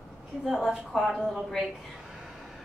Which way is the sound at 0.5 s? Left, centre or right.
Centre.